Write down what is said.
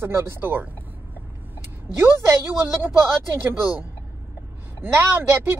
Another story. You said you were looking for attention, boo. Now that people